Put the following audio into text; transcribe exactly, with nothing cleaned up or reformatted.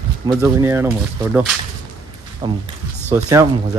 मजो भी नहीं आनो मत छोड़ो। हम सोचा मजा।